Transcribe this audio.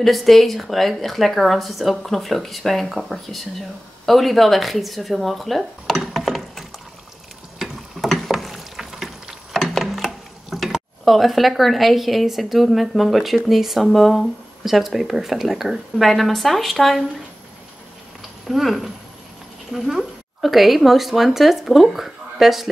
Dus deze gebruik ik echt lekker, want er zitten ook knoflookjes bij en kappertjes en zo. Olie wel weggieten zoveel mogelijk. Oh, even lekker een eitje eten. Ik doe het met mango chutney, sambal, zoutpeper. Vet lekker. Bijna massage time. Oké, Most Wanted broek. Best